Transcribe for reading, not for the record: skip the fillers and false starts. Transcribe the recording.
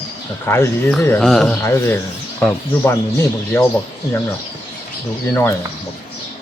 ก็ขายดีที่ เออ ขายเลย ครับ อยู่บ้านนี่มีบักเดียวบักอิหยังเนาะลูกอีน้อยบัก